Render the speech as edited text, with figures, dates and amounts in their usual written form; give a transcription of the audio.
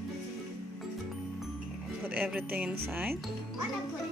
Put everything inside.